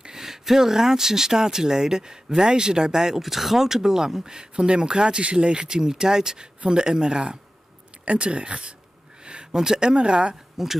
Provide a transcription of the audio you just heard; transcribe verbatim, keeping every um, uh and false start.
Veel raads- en statenleden wijzen daarbij op het grote belang van democratische legitimiteit van de M R A. En terecht. Want de M R A moet de